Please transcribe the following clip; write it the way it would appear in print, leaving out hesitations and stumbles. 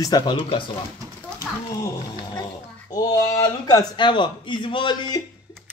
Tista je pa Lukasova. O, Lukas, evo, izvoli.